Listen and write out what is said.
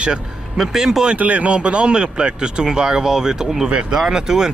Zegt, mijn pinpointer ligt nog op een andere plek. Dus toen waren we alweer onderweg daar naartoe. En